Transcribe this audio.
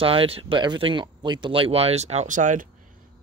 Side, but everything like the light wise outside.